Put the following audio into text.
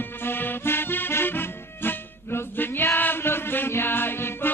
Wlŏzłbym ja, wlŏzłbym ja i